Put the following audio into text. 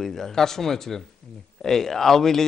কার সময় ছিলেন? এই আওয়ামী লীগ।